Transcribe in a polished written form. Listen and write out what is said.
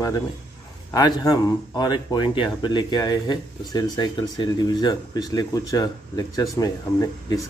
बारे में। आज हम और एक पॉइंट यहाँ पे लेके आए हैं। तो cell cycle, cell division पिछले कुछ लेक्चर्स में हमने डिस्कस।